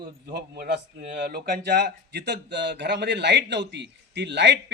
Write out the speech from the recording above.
लोकांच्या जिथं घरामध्ये लाईट नव्हती ती लाईट.